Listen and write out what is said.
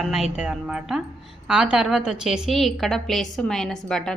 Run అవుతుంది అనమాట. ఆ తర్వాత వచ్చేసి ఇక్కడ plus minus button.